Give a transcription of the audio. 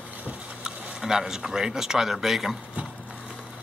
And that is great. Let's try their bacon.